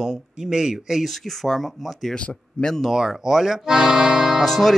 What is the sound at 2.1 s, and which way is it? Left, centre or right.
Speech, centre.